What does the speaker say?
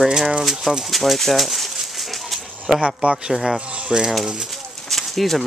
Greyhound, something like that. So half boxer, half greyhound. He's a